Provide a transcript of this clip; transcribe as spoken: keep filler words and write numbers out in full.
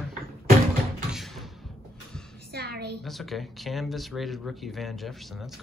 Sorry. That's okay. Canvas rated rookie Van Jefferson. That's cool.